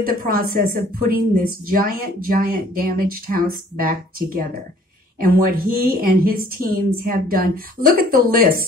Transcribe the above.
The process of putting this giant, giant damaged house back together and what he and his teams have done. Look at the list.